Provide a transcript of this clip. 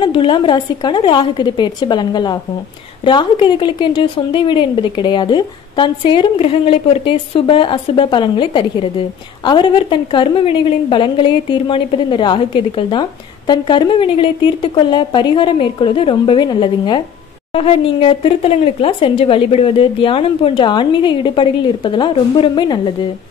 துலாம் ராசிக்கான ராகு கேது பெயர்ச்சி பலன்கள் ஆகும். ராகு கேதுக்களுக்கு என்று சொந்த வீடு என்பது கிடையாது. தான் சேரும் கிரகங்களை பொறுத்தே சுப அசுப பலன்களை தருகிறது. அவரவர் தன் கர்ம வினைகளின் பலன்களையே தீர்மானிப்பது இந்த ராகு கேதுக்கள் தான். தன் கர்ம வினைகளை தீர்த்து கொள்ள பரிகாரம் மேற்கொள்வது ரொம்பவே நல்லதுங்க. நீங்க திருத்தலங்களுக்கெல்லாம் சென்று வழிபடுவது, தியானம் போன்ற ஆன்மீக ஈடுபாடுகளில் இருப்பதெல்லாம் ரொம்ப ரொம்ப நல்லது.